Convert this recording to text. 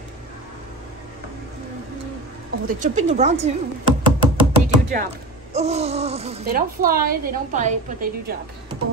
Oh, they're jumping around too. They do jump. Oh. They don't fly, they don't bite, but they do jump.